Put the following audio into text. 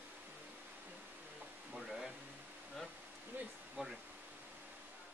Borre, a ver. ¿Ah? Luis. Borre.